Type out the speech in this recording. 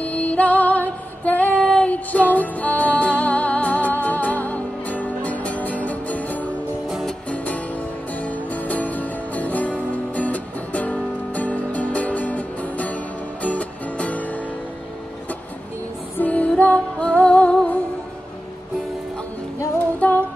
代的糟蹋。年少得好，朋友多。